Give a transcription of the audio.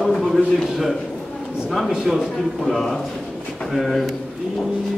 Chciałbym powiedzieć, że znamy się od kilku lat i